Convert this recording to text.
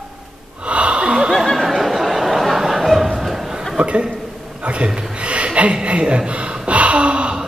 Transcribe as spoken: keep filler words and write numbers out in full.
Okay? Okay, okay. Hey, hey, uh,